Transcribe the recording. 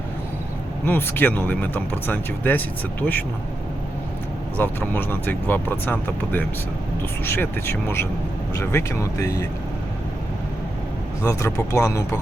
Ну, скинули ми там процентів 10, це точно. Завтра можна цих 2%, подивимося, досушити чи може вже викинути її. Завтра по плану.